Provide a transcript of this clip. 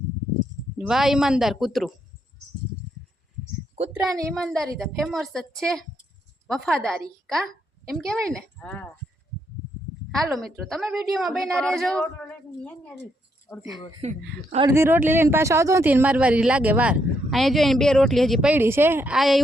વાહ ઈમાનદાર કૂતરું. કૂતરાની ઈમાનદારી તો ફેમસ જ છે, વફાદારી કા એમ કહેવાય ને. હા. હાલો મિત્રો, તમે વિડીયોમાં બન્યા રહેજો. અડધી રોટલી લઈને પાછો આવતો નથી ને મારી વારી લાગે વાર. અહીંયા જોઈને બે રોટલી હજી પડી છે. આ.